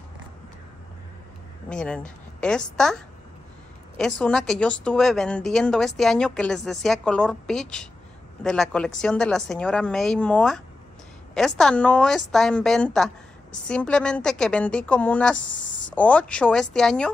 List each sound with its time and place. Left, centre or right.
1.7 s speech: centre
3.9 s speech: centre
15.3 s speech: left
15.9 s speech: centre